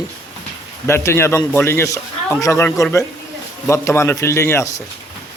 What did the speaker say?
Batting এবং বোলিংয়ে অংশগ্রহণ করবে, বর্তমানে ফিল্ডিংয়ে আছে।